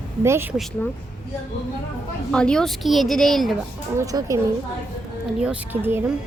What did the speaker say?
5'miş lan. Alioski 7 değildi bak. Ona çok eminim. Alioski diyelim.